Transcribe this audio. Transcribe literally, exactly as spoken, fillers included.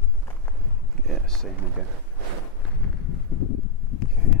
Yeah, same again. Okay.